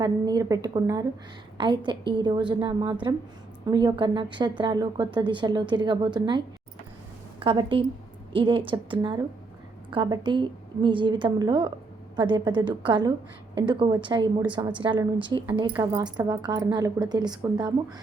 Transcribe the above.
కన్నీరు పెట్టుకున్నారు. అయితే ఈ రోజున మాత్రం మీ యొక్క నక్షత్రాలు కొత్త దిశలో తిరగబోతున్నాయి. కాబట్టి ఇదే చెప్తున్నారు. కాబట్టి మీ జీవితంలో పదే పదే దుఃఖాలు ఎందుకు వచ్చాయి 3 సంవత్సరాల నుంచి అనేక వాస్తవ కారణాలు కూడా తెలుసుకుందాము.